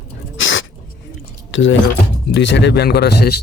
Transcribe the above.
তো যাই হোক, দুই সাইডে ব্যান করা শেষ।